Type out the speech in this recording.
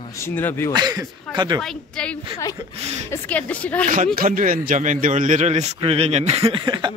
Shinra biwa. Khandu. Horrifying, terrifying. Scared the shit out of me. Khandu and Jamyang, they were literally screaming and.